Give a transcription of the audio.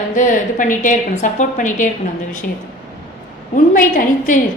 வந்து இது பண்ணிகிட்டே இருக்கணும், சப்போர்ட் பண்ணிகிட்டே இருக்கணும் அந்த விஷயத்தை. உண்மை தனித்து.